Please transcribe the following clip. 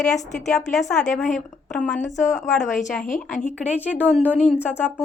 असते ती आपल्या साध्या बाहीप्रमाणेच वाढवायची आहे. आणि इकडे जे 2-2 इंचाचा आपण.